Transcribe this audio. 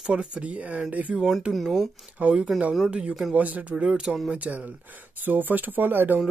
For free, and if you want to know how you can download it, you can watch that video, it's on my channel. So first of all, I download.